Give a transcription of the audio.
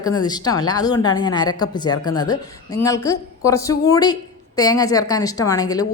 ചേർക്കുന്നത് ഇഷ്ടമല്ല, അതുകൊണ്ടാണ് ഞാൻ അരക്കപ്പ് ചേർക്കുന്നത്. നിങ്ങൾക്ക് കുറച്ചുകൂടി തേങ്ങ ചേർക്കാൻ ഇഷ്ടമാണെങ്കിൽ.